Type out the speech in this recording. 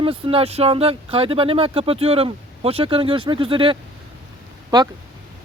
Mısınlar şu anda? Kaydı ben hemen kapatıyorum. Hoşça kalın, görüşmek üzere. Bak.